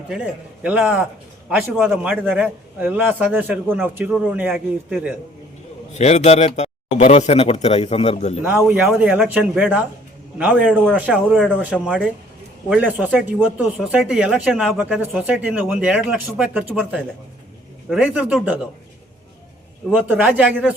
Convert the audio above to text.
ಅಂತೇಳಿ ಎಲ್ಲ ಆಶೀರ್ವಾದ ಮಾಡಿದ್ದಾರೆ. ಎಲ್ಲ ಸದಸ್ಯರಿಗೂ ನಾವು ಚಿರಋಣಿಯಾಗಿ ಇರ್ತೀರಿ. ಷೇರುದಾರರೇ ಭರವಸೆಯನ್ನು ಕೊಡ್ತೀರಾ ಈ ಸಂದರ್ಭದಲ್ಲಿ? ನಾವು ಯಾವುದೇ ಎಲೆಕ್ಷನ್ ಬೇಡ, ನಾವು 2 ವರ್ಷ, ಅವರು 2 ವರ್ಷ ಮಾಡಿ ಒಳ್ಳೆ ಸೊಸೈಟಿ. ಇವತ್ತು ಸೊಸೈಟಿ ಎಲೆಕ್ಷನ್ ಆಗಬೇಕಾದ್ರೆ ಸೊಸೈಟಿಯಿಂದ ಒಂದು 2 ಲಕ್ಷ ರೂಪಾಯಿ ಖರ್ಚು ಬರ್ತಾ ಇದೆ. ರೈತರ ದುಡ್ಡು ಅದು. ಇವತ್ತು ರಾಜ್ಯ ಆಗಿದ್ರೆ.